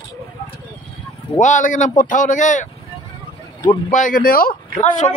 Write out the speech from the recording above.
Wa lagi ng puthaw lagi. Goodbye gani oh. Diretso.